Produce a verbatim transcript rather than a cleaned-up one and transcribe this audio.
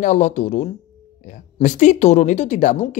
Allah turun, ya, mesti turun itu tidak mungkin.